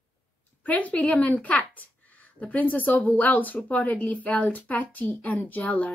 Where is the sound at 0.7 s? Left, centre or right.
Left.